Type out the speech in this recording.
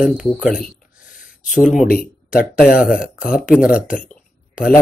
பூக்களில் சூல்முடி தட்டையாக காப்பி நிறத்தில் பல